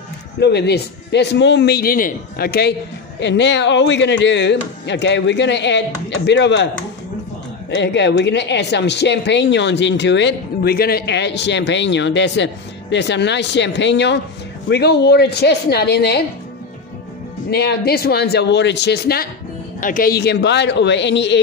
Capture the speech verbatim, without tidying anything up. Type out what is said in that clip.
Look at this. There's more meat in it, okay? And now all we're gonna do, okay, we're gonna add a bit of a, okay, we're gonna add some champignons into it. We're gonna add champignon. There's a, there's some nice champignon. We got water chestnut in there. Now this one's a water chestnut. Okay, you can buy it over any.